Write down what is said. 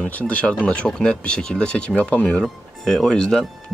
için dışarıdan da çok net bir şekilde çekim yapamıyorum. O yüzden.